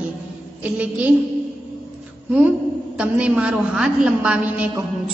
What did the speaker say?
એટલે કે હું તમને મારો હાથ લંબાવીને કહું.